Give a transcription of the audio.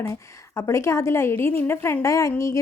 അപ്പോഴേക്ക് ആദില, എടീ നിന്നെ ഫ്രണ്ടായി.